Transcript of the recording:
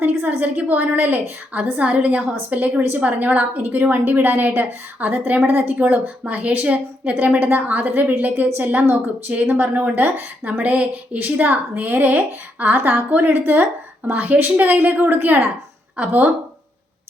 എനിക്ക് സർജറിക്ക് പോകാനുള്ളതല്ലേ, അത് സാരമില്ല, ഞാൻ ഹോസ്പിറ്റലിലേക്ക് വിളിച്ച് പറഞ്ഞോളാം എനിക്കൊരു വണ്ടി വിടാനായിട്ട്, അത് എത്രയും പെട്ടെന്ന് എത്തിക്കോളും. മഹേഷ് എത്രയും പെട്ടെന്ന് ആതിരയുടെ വീട്ടിലേക്ക് ചെല്ലാൻ നോക്കും. ശരിയെന്നും പറഞ്ഞുകൊണ്ട് നമ്മുടെ ഇഷിത നേരെ ആ താക്കോലെടുത്ത് മഹേഷിന്റെ കയ്യിലേക്ക് കൊടുക്കുകയാണ്. അപ്പോൾ